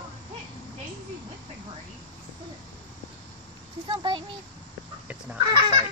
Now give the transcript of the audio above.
Hit Daisy with the grapes. Please don't bite me. It's not gonna bite.